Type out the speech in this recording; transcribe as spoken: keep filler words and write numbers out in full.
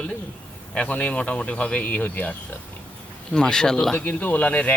এখন এই মোটামুটি ভাবে ই হতে আসছে আর কি। মাশাআল্লাহ। কিন্তু ওলানের।